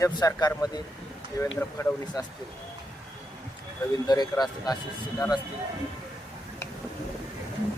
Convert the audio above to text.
भाजप सरकारमध्ये देवेंद्र फडणवीस असतील, प्रवीण दरेकर असतील, आशिष शेलार असतील.